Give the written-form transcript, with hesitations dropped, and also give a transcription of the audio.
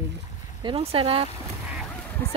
Pero ang sarap. Ang